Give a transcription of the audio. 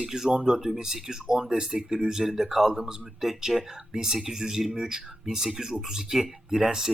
1814 ve 1810 destekleri üzerinde kaldığımız müddetçe 1823, 1832 direnç.